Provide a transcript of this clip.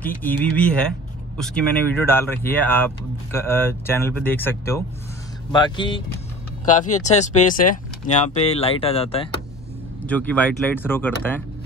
की ईवी भी है, उसकी मैंने वीडियो डाल रखी है, आप चैनल पे देख सकते हो। बाकी काफ़ी अच्छा स्पेस है, यहाँ पे लाइट आ जाता है जो कि white light throw करता है।